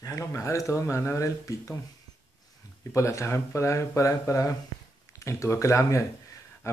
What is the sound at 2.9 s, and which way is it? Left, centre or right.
Speech, left.